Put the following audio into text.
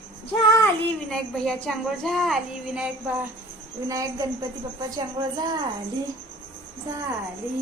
झाली विनायक भैयाची आंघोळ झाली. विनायक गणपती बाप्पाची आंघोळ झाली झाली.